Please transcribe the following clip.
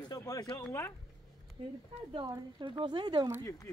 تو باشه اومد؟ خیلی داره. گزنه ده اومد.